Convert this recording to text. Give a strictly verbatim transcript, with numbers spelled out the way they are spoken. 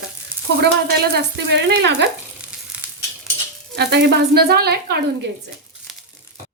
खोबरं भाजायला जास्त वेळ नाही लागत. आता हे भाजणं झालंय, काढून घ्यायचंय.